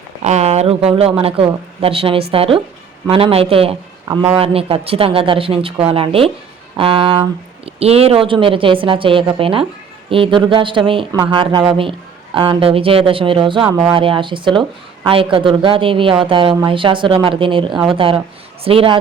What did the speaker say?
రూపంలో మనకు దర్శనమిస్తారు. మనమైతే అమ్మవారిని ఖచ్చితంగా దర్శించుకోవాలండి. ఏ రోజు మీరు చేసినా చేయకపోయినా ఈ దుర్గాష్టమి, మహానవమి అండ్ విజయదశమి రోజు అమ్మవారి ఆశీస్సులు, ఆ యొక్క దుర్గాదేవి అవతారం, మహిషాసుర మర్దిని అవతారం, శ్రీరాజ.